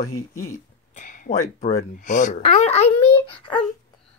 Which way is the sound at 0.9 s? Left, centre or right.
Left.